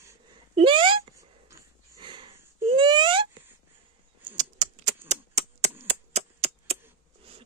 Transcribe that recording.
Ne? Ne?